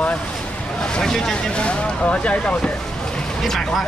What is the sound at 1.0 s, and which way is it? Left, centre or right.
Speech, centre.